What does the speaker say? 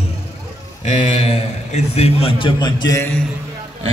E ze mancɛ mancɛ.